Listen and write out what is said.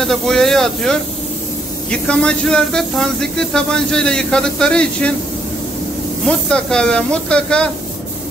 De boyayı atıyor. Yıkamacılarda tanzikli tabancayla yıkadıkları için mutlaka ve mutlaka.